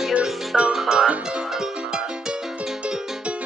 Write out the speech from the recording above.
You're so hot.